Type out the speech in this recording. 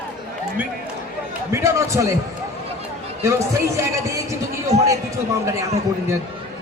Middle অঞ্চলে এবং সেই জায়গা দিয়ে কিন্তু এই ওভারের দ্বিতীয় বাউন্ডারি আদায় করে নিলেন।